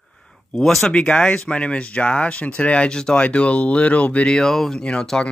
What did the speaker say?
What's up, you guys? My name is Josh, and today I just thought I'd do a little video, you know, talking